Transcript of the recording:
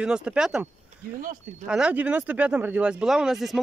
95-м? 90-х, да. Она в 95-м родилась. Была у нас здесь.